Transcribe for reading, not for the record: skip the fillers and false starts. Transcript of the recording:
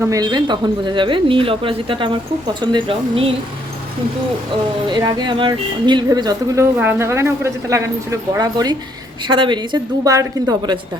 মেলবেন তখন বোঝা যাবে। নীল অপরাজিতাটা আমার খুব পছন্দের রং, নীল। কিন্তু এর আগে আমার নীল ভেবে যতগুলো বারান্দা বাগানে অপরাজিতা লাগানো হয়েছিল বরাবরই সাদা বেরিয়েছে, দুবার কিন্তু অপরাজিতা।